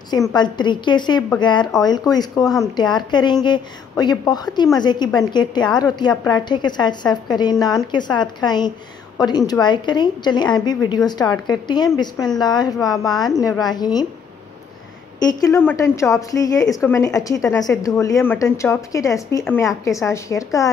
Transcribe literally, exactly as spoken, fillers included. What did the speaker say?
Simple तरीके से बगैर ऑयल को इसको हम तैयार करेंगे और ये बहुत ही मज़े की बनके तैयार होती है। आप पराठे के साथ सर्व करें, नान के साथ खाएं और इंजॉय करें। चलें आए भी वीडियो स्टार्ट करती हैं। बिस्मिल्लाहिर्रहमानिर्रहीम। एक kilo mutton chops ली है, इसको मैंने अच्छी तरह से धो लिया। मटन चॉप्स की रेसिपी मैं आपके साथ शेयर कर।